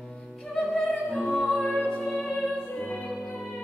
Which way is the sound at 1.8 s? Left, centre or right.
Centre.